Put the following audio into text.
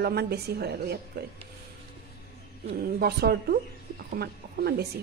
অলপমান বেছি হয় আৰু ইয়াতকৈ বছৰটো অকণমান বেছি।